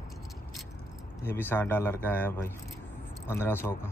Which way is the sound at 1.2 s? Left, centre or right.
Centre.